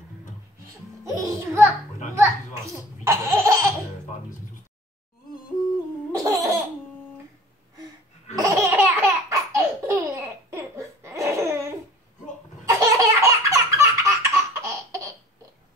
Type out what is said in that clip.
Možná někteří z vás víte, že pár měsíců.